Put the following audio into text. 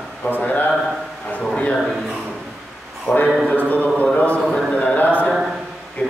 Consagrar a Sofía Rilito. Oremos, Dios Todopoderoso, frente a la gracia, que